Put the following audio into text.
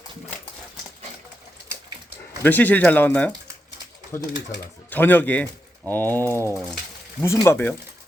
몇 시에 제일 잘 나왔나요? 저녁에 잘 났어요. 저녁에. 무슨 밥이에요?